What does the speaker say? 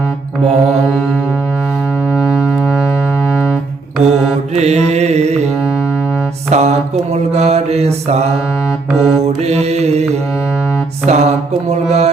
বল। ও রে সা কোমল গা রে সা, ও রে সা কোমল গা।